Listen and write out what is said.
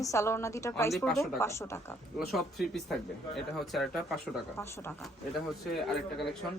সালোয়ার ওড়না দুইটার প্রাইস পড়বে 500 টাকা। এগুলো সব থ্রি পিস থাকবে। এটা হচ্ছে আরেকটা 500 টাকা। 500 টাকা। এটা হচ্ছে আরেকটা কালেকশন।